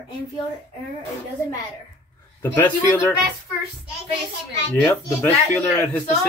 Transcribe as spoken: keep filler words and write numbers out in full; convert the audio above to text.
Infielder, it doesn't matter. The best fielder. He was the best first baseman. Yep, the best fielder That year. at his So